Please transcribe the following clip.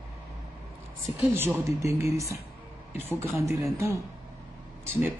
C'est quel genre de dinguerie, ça? Il faut grandir un temps. Tu n'es